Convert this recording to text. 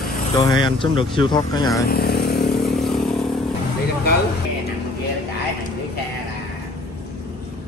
Cho hai anh sớm được siêu thoát cả nhà ơi. Đi đám cưới, hàng kia chạy hàng dưới xe là.